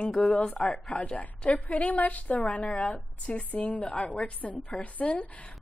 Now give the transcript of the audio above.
Google's art project. They're pretty much the runner-up to seeing the artworks in person.